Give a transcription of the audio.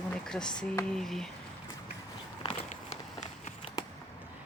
Вони красиві.